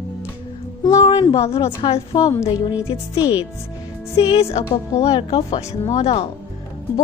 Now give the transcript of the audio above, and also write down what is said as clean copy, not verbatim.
Lauren Butler retired from the United States. She is a popular fashion model.